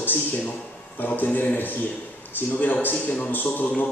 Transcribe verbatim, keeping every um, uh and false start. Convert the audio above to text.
Oxígeno para obtener energía. Si no hubiera oxígeno, nosotros no